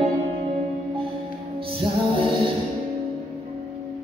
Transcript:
Saber.